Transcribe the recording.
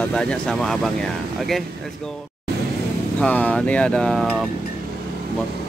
Tanya sama abangnya. Oke, let's go. Ha, ini ada.